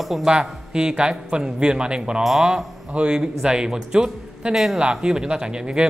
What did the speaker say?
Phone 3 thì cái phần viền màn hình của nó hơi bị dày một chút. Thế nên là khi mà chúng ta trải nghiệm cái game.